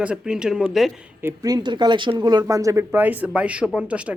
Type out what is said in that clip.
আছে প্রিন্টের মধ্যে। এই প্রিন্টের কালেকশনগুলোর পাঞ্জাবির প্রাইস 2250 টাকা।